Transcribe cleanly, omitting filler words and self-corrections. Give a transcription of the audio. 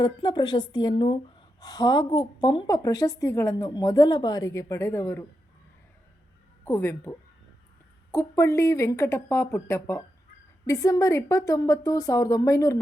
ರತ್ನ ಪ್ರಶಸ್ತಿಯನ್ನು ಹಾಗೂ ಪಂಪ ಪ್ರಶಸ್ತಿಗಳನ್ನು ಮೊದಲ ಬಾರಿಗೆ ಪಡೆದವರು ಕುವೆಂಪು. ಕುಪ್ಪಳ್ಳಿ ವೆಂಕಟಪ್ಪ ಪುಟ್ಟಪ್ಪ ಡಿಸೆಂಬರ್ 29, 1900.